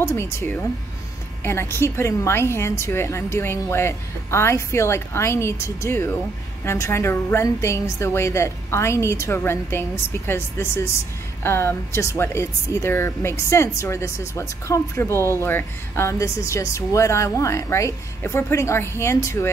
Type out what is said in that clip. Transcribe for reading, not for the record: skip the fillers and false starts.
Me to, and I keep putting my hand to it, and I'm doing what I feel like I need to do, and I'm trying to run things the way that I need to run things because this is just what it's either makes sense, or this is what's comfortable, or this is just what I want, right? If we're putting our hand to it,